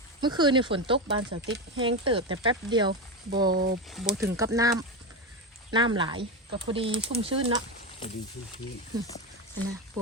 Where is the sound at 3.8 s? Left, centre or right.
Centre.